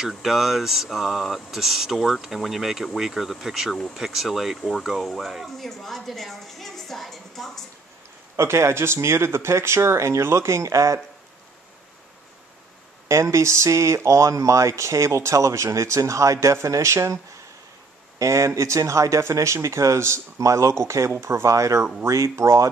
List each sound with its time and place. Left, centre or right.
0.1 s speech: centre
4.6 s speech: centre
4.8 s speech: centre
8.4 s speech: right
13.1 s speech: right
18.2 s speech: right